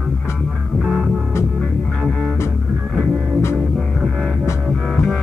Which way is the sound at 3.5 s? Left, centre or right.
Centre.